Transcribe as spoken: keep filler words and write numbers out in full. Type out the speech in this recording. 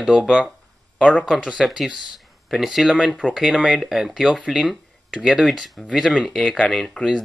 Dopa, oral contraceptives, penicillamine, procainamide, and theophylline, together with vitamin A, can increase.